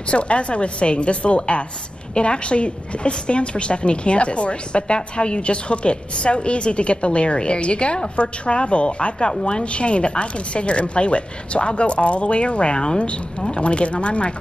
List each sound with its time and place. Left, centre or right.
0.1 s a woman's voice: left
13.6 s a woman's voice: left